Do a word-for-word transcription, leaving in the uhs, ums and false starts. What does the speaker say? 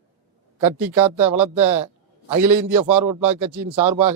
கட்டி காத்த வளர்த்த அகில இந்திய ஃபார்வர்ட் பிளாக் கட்சியின் சார்பாக.